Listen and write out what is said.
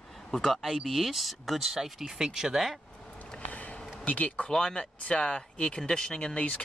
We've got ABS, good safety feature there. You get climate air conditioning in these.